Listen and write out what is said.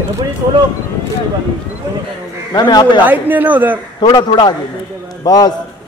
Ma'am यहाँ पे light नहीं है ना उधर, थोड़ा थोड़ा आगे बस।